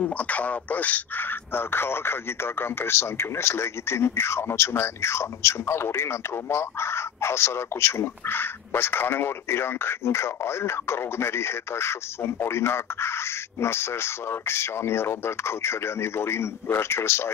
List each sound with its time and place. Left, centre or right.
0.0 s a man's voice: left